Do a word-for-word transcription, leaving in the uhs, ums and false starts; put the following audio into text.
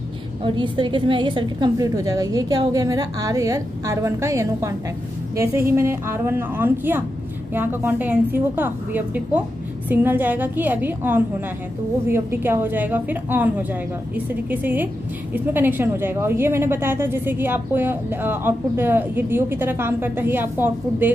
और इस तरीके से मैं ये सर्किट कंप्लीट हो जाएगा। ये क्या हो गया मेरा R L R one का N O contact. जैसे ही मैंने are one on किया, यहाँ का contact N C होगा, V F D को सिग्नल जाएगा कि अभी ऑन होना है, तो वो V F D क्या हो जाएगा, फिर ऑन हो जाएगा। इस तरीके से ये इसमें कनेक्शन हो जाएगा। और ये मैंने बताया था जैसे कि आपको आउटपुट ये डी ओ की तरह काम करता है, ये आपको आउटपुट दे।